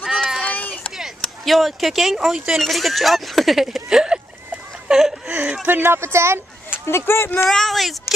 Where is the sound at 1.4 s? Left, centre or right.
Centre.